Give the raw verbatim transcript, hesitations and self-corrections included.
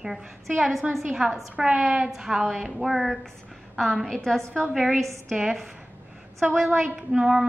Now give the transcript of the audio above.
Here. So yeah, I just wanna see how it spreads, how it works. Um, it does feel very stiff. So with like normal